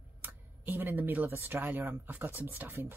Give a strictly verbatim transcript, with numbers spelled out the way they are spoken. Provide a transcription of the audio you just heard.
Even in the middle of Australia, I'm, I've got some stuff in